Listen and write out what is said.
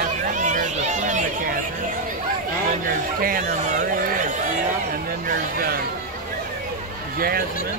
And there's a Flynn McCathern. And then there's Tanner Murray. And then there's Jasmine.